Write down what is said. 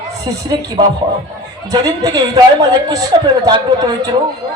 শিশিরে কি বা হয়, যেদিন থেকে হৃদয় মাঝে কৃষ্ণ প্রেমে জাগ্রত হয়েছিল।